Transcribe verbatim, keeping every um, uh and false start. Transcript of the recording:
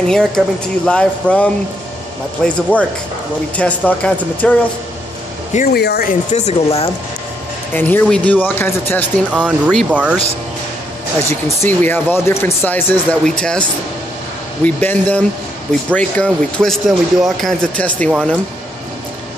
Here, coming to you live from my place of work, where we test all kinds of materials. Here we are in physical lab, and here we do all kinds of testing on rebars. As you can see, we have all different sizes that we test. We bend them, we break them, we twist them, we do all kinds of testing on them.